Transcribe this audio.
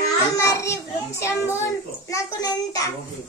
మర్రి వృక్షంబు నకునెంత.